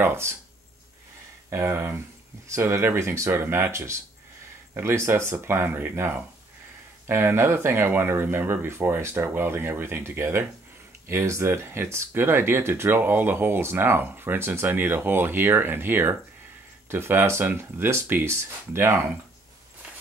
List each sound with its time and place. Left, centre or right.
0.0 s speech: right
1.5 s speech: right
3.7 s speech: right